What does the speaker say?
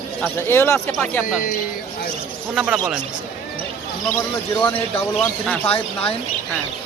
আচ্ছা, এই হলো আজকে পাখি আপনার। ফোন নাম্বারটা বলেন। ফোন নম্বর হলো 01811 359। হ্যাঁ।